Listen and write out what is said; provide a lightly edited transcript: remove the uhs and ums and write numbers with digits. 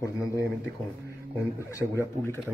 Coordinando obviamente con Seguridad Pública.